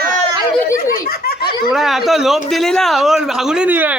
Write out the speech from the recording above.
তোরা এত লোভ দিলি না, ওর ভাগুনি নিবে।